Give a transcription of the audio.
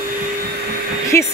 Khi.